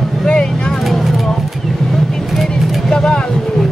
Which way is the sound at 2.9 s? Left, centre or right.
Centre.